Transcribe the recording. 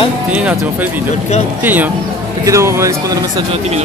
Tieni un attimo, fai il video. Perché? Tieni, perché devo rispondere un messaggio un attimino.